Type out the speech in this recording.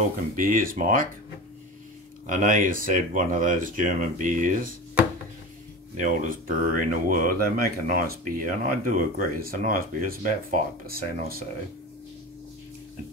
Talking beers, Mike. I know you said one of those German beers, the oldest brewery in the world, they make a nice beer, and I do agree, it's a nice beer. It's about 5% or so.